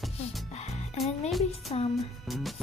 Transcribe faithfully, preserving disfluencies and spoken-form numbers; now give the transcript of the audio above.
And maybe some.